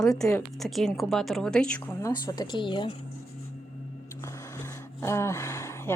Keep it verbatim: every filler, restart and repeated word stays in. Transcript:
Лити в такий інкубатор водичку, у нас отакі є, е, як